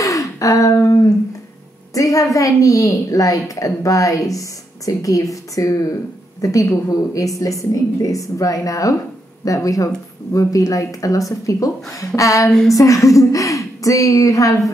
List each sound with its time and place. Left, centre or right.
0.0 s a sound: left
2.0 s a woman's voice: left
12.4 s a woman's voice: centre
12.7 s a child's voice: left